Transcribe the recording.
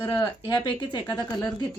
तर ह्यापैकीच एखादा कलर घेतला.